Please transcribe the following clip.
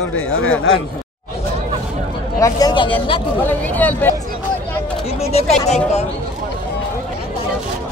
Okay, done.